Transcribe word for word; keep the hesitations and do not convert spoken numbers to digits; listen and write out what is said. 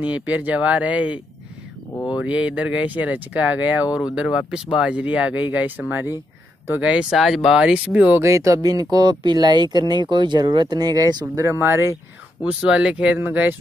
Napier जवार है और ये इधर गाइस ये रचका आ गया और उधर वापस बाजरी आ गई गाइस हमारी। तो गाइस आज बारिश भी हो गई तो अभी इनको पिलाई करने की कोई ज़रूरत नहीं गाइस। उधर हमारे उस वाले खेत में गाइस।